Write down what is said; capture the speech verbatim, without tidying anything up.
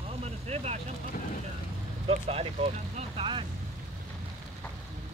آه ما أنا سايبها عشان خاطر الضغط عالي خالص. الضغط عالي.